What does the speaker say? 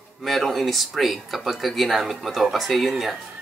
Merong in-spray kapag ka ginamit mo to. Kasi yun nga,